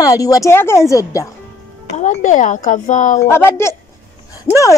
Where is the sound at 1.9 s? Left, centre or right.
Left.